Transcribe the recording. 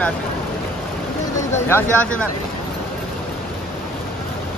यहाँ से मैम।